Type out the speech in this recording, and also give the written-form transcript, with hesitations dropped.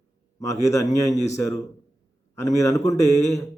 మాకేదో అన్యాయం చేశారు అని మీరు అనుకుంటే.